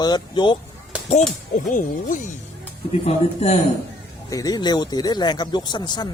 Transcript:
ปิดยกทุ่มโอ้โห พี่ฟอร์ได้แต้ม เตะได้เร็วเตะได้แรงครับยกสั้น